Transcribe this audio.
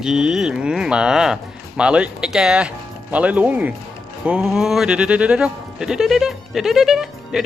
ทีมาเลยไอ้แก มาเลยลุง โอ้ยเดี๋ยวเดี๋ยวเดี๋ยวเดี๋ยวเดี๋ยวเดี๋ยวเดี๋ยวเดี๋ยวเดี๋ยวเดี๋ยวเดี๋ยว